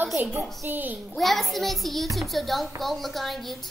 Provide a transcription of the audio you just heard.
Okay, good thing. We haven't submitted to YouTube, so don't go look on YouTube.